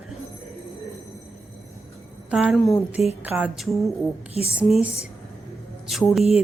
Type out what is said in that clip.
তার মধ্যে কাজু ও কিশমিশ ছড়িয়ে।